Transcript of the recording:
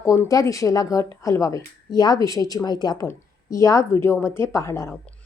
कोणत्या दिशेला घट हलवावे याविषयीची माहिती आपण या व्हिडिओमध्ये पाहणार आहोत.